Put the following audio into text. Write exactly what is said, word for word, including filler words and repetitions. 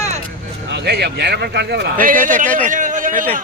ಕೈ ಕೈ ಕೈ ಕೈ.